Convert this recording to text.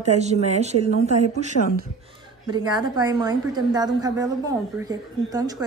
Teste de mecha, ele não tá repuxando. Obrigada, pai e mãe, por ter me dado um cabelo bom, porque com tanto de coisa.